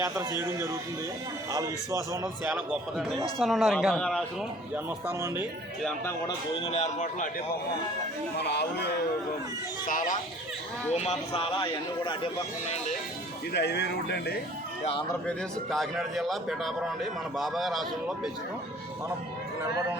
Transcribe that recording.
యాత్ర చేయడం జరుగుతుంది. వాళ్ళ విశ్వాసం ఉండదు చాలా గొప్పదండి. వస్తానున్నారు ఇంకా. బాబా గారి ఆశ్రమం జన్మస్థానం అండి. ఇదంతా కూడా భోజనాల ఏర్పాట్లు, అటే పక్క మన ఆవులు శాల, గోమాత శాల అవన్నీ కూడా అటే పక్క ఉన్నాయండి. ఇది హైవే రోడ్డు అండి. ఇది ఆంధ్రప్రదేశ్ కాకినాడ జిల్లా పిఠాపురం అండి. మన బాబాగారి ఆశ్రమంలో ప్రస్తుతం మనం నిలబడి.